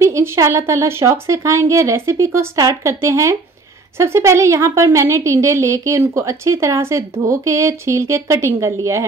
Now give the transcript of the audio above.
भी इंशाअल्लाह ताला शौक से खाएंगे। रेसिपी को स्टार्ट करते हैं। सबसे पहले यहाँ पर मैंने टिंडे लेके उनको अच्छी तरह से धो के छील के कटिंग कर लिया है।